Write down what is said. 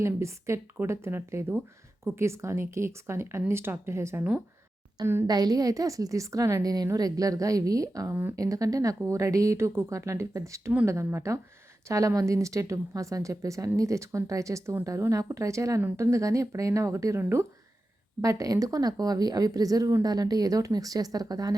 నేను బిస్కెట్ కూడా తినట్లేదు. కుకీస్ కానీ, కేక్స్ కానీ అన్నీ స్టాప్ చేసేసాను. అండ్ డైలీ అయితే అసలు తీసుకురానండి నేను రెగ్యులర్గా ఇవి. ఎందుకంటే నాకు ready to cook అట్లాంటివి పెద్ద ఇష్టం ఉండదనమాట. చాలామంది ఇన్స్టెంట్ ఉప్మాస్ అని చెప్పేసి అన్నీ తెచ్చుకొని ట్రై చేస్తూ ఉంటారు. నాకు ట్రై చేయాలని ఉంటుంది కానీ ఎప్పుడైనా 1, 2 బట్ ఎందుకో నాకు అవి ప్రిజర్వ్ ఉండాలంటే ఏదో ఒకటి మిక్స్ చేస్తారు కదా అని.